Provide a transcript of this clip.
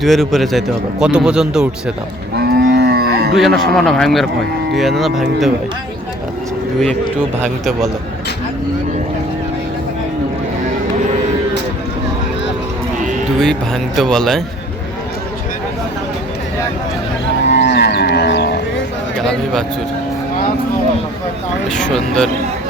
দুইয়ের উপরে যাইতে হবে। কত পর্যন্ত উঠছে দাম? দুই আনা সমান ভাঙবের কয়। দুই আনা ভাঙতে হয়। আচ্ছা, দুই একটু ভাঙতে বলে। দুই ভাঙতে বলে। গাভী বাছুর বেশ সুন্দর।